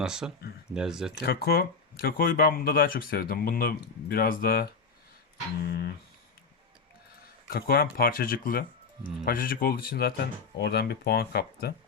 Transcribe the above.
Nasıl? Lezzeti? Kakaoyu ben bunda daha çok sevdim. Bunda biraz daha kakao hem parçacıklı. Parçacık olduğu için zaten oradan bir puan kaptı.